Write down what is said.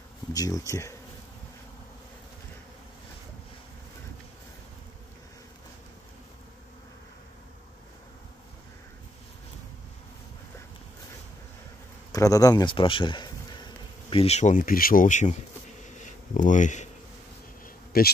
Бджилки. Про Дадан меня спрашивали. Перешел, не перешел. В общем, ой. 5.